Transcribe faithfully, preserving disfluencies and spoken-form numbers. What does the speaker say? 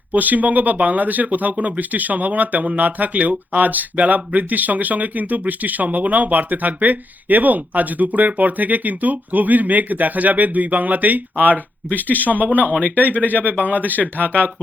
পশ্চিমবঙ্গ বা বাংলাদেশের কোথাও কোনো বৃষ্টির সম্ভাবনা তেমন না থাকলেও আজ বেলা বৃদ্ধির সঙ্গে সঙ্গে কিন্তু বৃষ্টির সম্ভাবনাও বাড়তে থাকবে এবং আজ দুপুরের পর থেকে কিন্তু গভীর মেঘ দেখা যাবে দুই বাংলাতেই, আর বৃষ্টির সম্ভাবনা অনেকটাই বেড়ে যাবে বাংলাদেশের ঢাকা।